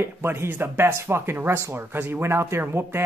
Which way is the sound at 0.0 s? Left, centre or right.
Right.